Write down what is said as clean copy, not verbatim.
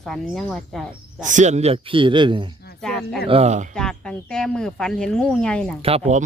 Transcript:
ฝันยังว่าจะ เสี้ยนเรียกพี่ได้นี่ จาก เออ จากตั้งแต่มือฝันเห็นงูใหญ่น่ะ ครับผม